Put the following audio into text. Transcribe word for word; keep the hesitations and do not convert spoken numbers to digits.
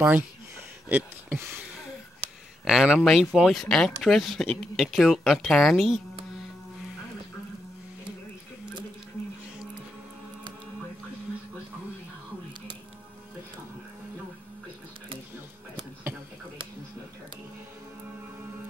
By its anime voice actress Ikue Otani. I was brought up in a very strict religious community where Christmas was only a holy day with song. No Christmas trees, no presents, no decorations, no turkey.